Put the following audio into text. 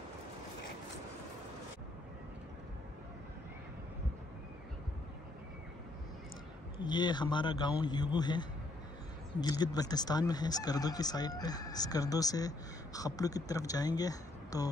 ये हमारा गांव युगू है, गिलगित बल्तिस्तान में है, स्कर्दो की साइड पे। स्कर्दो से खपलू की तरफ जाएंगे तो।